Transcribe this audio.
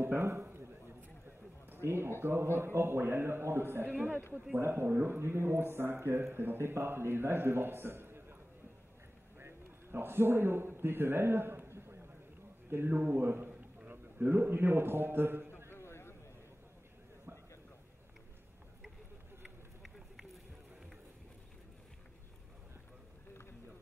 Pain et encore Or Royal en obstacle. Voilà pour le lot numéro 5, présenté par l'élevage de Vence. Alors sur les lots des femelles, quel lot, le lot numéro 30.